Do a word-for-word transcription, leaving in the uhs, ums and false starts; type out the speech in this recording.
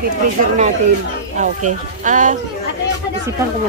Freezer natin. Ah, okay. Ah, isipan ko muna.